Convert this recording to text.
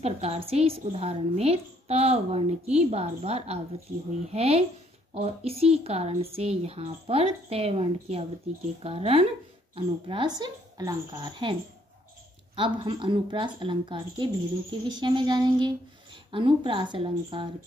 प्रकार से इस उदाहरण में त वर्ण की बार बार आवृत्ति हुई है और इसी कारण से यहाँ पर त वर्ण की आवृत्ति के कारण अनुप्रास अलंकार है। अब हम अनुप्रास अलंकार के भेदों के विषय में जानेंगे। अनुप्रास अलंकार।